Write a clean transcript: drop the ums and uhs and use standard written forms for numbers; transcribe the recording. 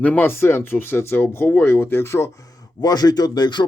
Нема сенсу все це обговорювати. Якщо важить одне, якщо